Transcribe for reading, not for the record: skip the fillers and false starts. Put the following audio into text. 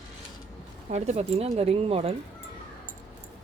அடுத்து பார்த்தீங்கன்னா அந்த ரிங் மாடல்.